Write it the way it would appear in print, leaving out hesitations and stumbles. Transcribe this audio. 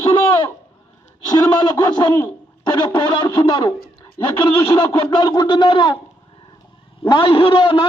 సినిమాల కోసం తెగ పోరాడుతున్నారు. ఎక్కడ చూసినా కొట్లాడుకుంటున్నారు. నా హీరో, నా.